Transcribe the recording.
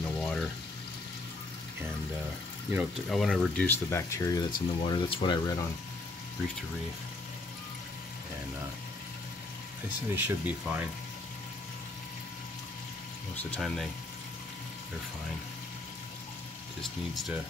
The water, and you know, I want to reduce the bacteria that's in the water. That's what I read on Reef2Reef, and they said it should be fine. Most of the time they're fine. Just needs to.